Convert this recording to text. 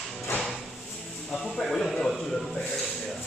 啊，foot peg 我用的我旧的 foot peg 应该 OK 啊。